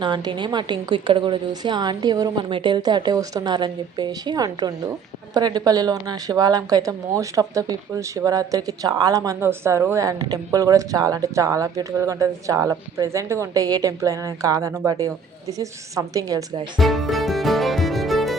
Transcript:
ఆంటీనే మా టింకు ఇక్కడ కూడా చూసి ఆ ఆంటీ ఎవరు, మనం ఎటు వెళ్తే అటే వస్తున్నారని చెప్పేసి అంటుండు. రెడ్డిపల్లిలో ఉన్న శివాలయంకి అయితే most of the people శివరాత్రికి చాలా మంది వస్తారు. అండ్ టెంపుల్ కూడా చాలా అంటే చాలా బ్యూటిఫుల్గా ఉంటుంది, చాలా ప్లెజెంట్గా ఉంటాయి. ఏ టెంపుల్ అయినా నేను కాదను, but this is something else guys.